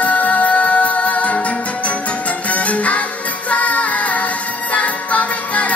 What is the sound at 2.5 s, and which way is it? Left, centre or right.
Music, left.